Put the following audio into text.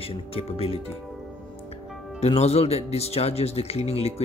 Capability. The nozzle that discharges the cleaning liquid